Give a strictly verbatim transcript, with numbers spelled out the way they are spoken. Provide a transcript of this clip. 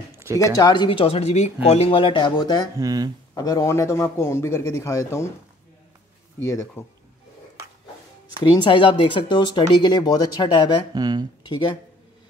ठीक है, चार जीबी चौसठ जीबी कॉलिंग वाला टैब होता है। अगर ऑन है तो मैं आपको ऑन भी करके दिखा देता हूँ। ये देखो, स्क्रीन साइज आप देख सकते हो, स्टडी के लिए बहुत अच्छा टैब है। ठीक है।